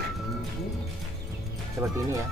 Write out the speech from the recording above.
Seperti ini ya.